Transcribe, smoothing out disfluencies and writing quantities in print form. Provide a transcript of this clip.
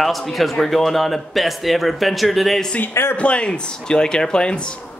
House because we're going on a best ever adventure today. See airplanes! Do you like airplanes?